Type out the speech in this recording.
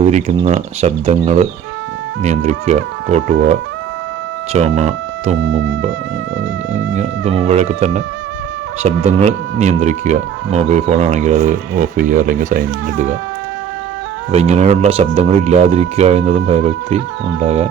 ഇരിക്കുന്ന ശബ്ദങ്ങൾ നിയന്ത്രിക്കുക. കോട്ടുവ, ചുമ, തുമ്മുമ്പോഴൊക്കെ തന്നെ ശബ്ദങ്ങൾ നിയന്ത്രിക്കുക. മൊബൈൽ ഫോണാണെങ്കിൽ അത് ഓഫ് ചെയ്യുക, അല്ലെങ്കിൽ സൈലന്റ് ഇടുക. അപ്പോൾ ഇങ്ങനെയുള്ള ശബ്ദങ്ങളില്ലാതിരിക്കുക എന്നതും ഭയഭക്തി ഉണ്ടാകാൻ.